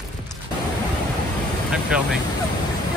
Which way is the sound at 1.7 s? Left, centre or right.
Centre.